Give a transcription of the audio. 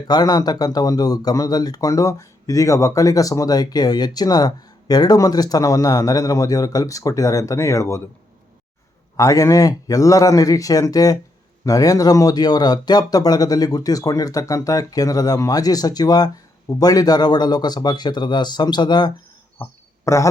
ಕಾರಣ ಅಂತಕ್ಕಂಥ ಒಂದು ಗಮನದಲ್ಲಿಟ್ಕೊಂಡು ಇದೀಗ ಒಕ್ಕಲಿಗ ಸಮುದಾಯಕ್ಕೆ ಹೆಚ್ಚಿನ ಎರಡು ಮಂತ್ರಿ ಸ್ಥಾನವನ್ನು ನರೇಂದ್ರ ಮೋದಿಯವರು ಕಲ್ಪಿಸಿಕೊಟ್ಟಿದ್ದಾರೆ ಅಂತಲೇ ಹೇಳ್ಬೋದು. ಹಾಗೆಯೇ ಎಲ್ಲರ ನಿರೀಕ್ಷೆಯಂತೆ ನರೇಂದ್ರ ಮೋದಿಯವರ ಅತ್ಯಾಪ್ತ ಬಳಗದಲ್ಲಿ ಗುರುತಿಸಿಕೊಂಡಿರ್ತಕ್ಕಂಥ ಕೇಂದ್ರದ ಮಾಜಿ ಸಚಿವ, ಹುಬ್ಬಳ್ಳಿ ಧಾರವಾಡ ಲೋಕಸಭಾ ಕ್ಷೇತ್ರದ ಸಂಸದ.